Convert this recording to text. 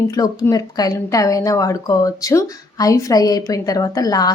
ఇంట్లో ఉప్పు మిరపకాయలు ఉంటే అవైనా వాడుకోవచ్చు. అవి ఫ్రై అయిపోయిన తర్వాత.